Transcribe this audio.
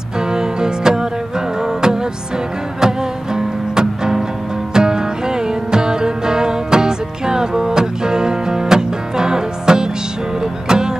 He's got a rolled up cigarette hanging out of mouth. He's a cowboy kid. He found a six-shooter gun.